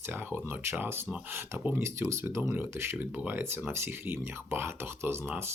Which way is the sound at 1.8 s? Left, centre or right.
Right.